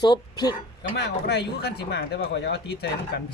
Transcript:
ศพพริก ก็ม้างออกได้อยู่คันสิม้างแต่ว่าข้อยจะเอาติดใส่นำกัน